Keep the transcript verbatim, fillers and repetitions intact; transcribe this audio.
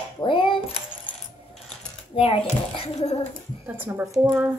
With there, I did it. That's number four.